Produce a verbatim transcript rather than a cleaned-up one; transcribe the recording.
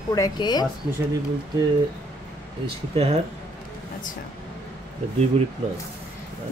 একে। পাঁচমিশালি বলতে এই সীতাহার। আচ্ছা, দুই ভরি প্লাস।